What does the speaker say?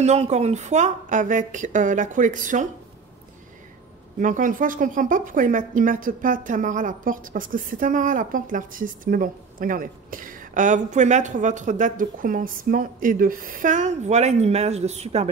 Non, encore une fois, avec la collection. Mais encore une fois, je comprends pas pourquoi ils mettent pas Tamara Laporte, parce que c'est Tamara Laporte l'artiste. Mais bon, regardez. Vous pouvez mettre votre date de commencement et de fin. Voilà une image de super belle.